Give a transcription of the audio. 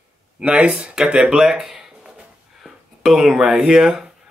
Nice, got that black. Boom, right here.